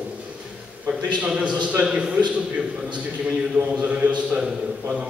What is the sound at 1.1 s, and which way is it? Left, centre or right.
A man's voice, right.